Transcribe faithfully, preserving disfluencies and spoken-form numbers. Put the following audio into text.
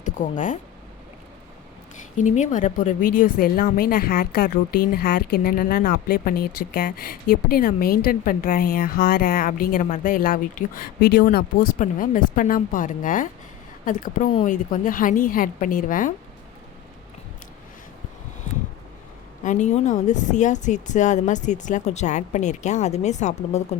பார்த்துக்கோங்க. இனிமேல் வரப்போகிற வீடியோஸ் எல்லாமே நான் hair care routine, ஹேருக்கு என்னென்னலாம் நான் அப்ளை பண்ணிகிட்ருக்கேன், எப்படி நான் மெயின்டைன் பண்ணுறேன் என் ஹேரை அப்படிங்கிற மாதிரி தான் எல்லா வீடியோ வீடியோவும் நான் போஸ்ட் பண்ணுவேன். மிஸ் பண்ணாமல் பாருங்கள். அதுக்கப்புறம் இதுக்கு வந்து ஹனி ஆட் பண்ணிடுவேன். ஹனியும் நான் வந்து சியா சீட்ஸு அது மாதிரி சீட்ஸ்லாம் கொஞ்சம் ஆட் பண்ணியிருக்கேன். அதுவுமே சாப்பிடும்போது கொஞ்சம்.